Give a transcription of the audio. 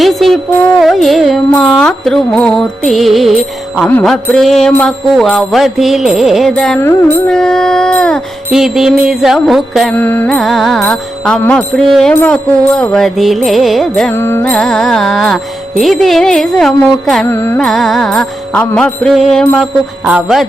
మురిసిపోయే మాతృమూర్తి, అమ్మ ప్రేమకు అవధి లేదన్నా ఇది నిజము కన్నా. అమ్మ ప్రేమకు అవధి లేదన్నా ఇది నిజము కన్నా. అమ్మ ప్రేమకు అవధి.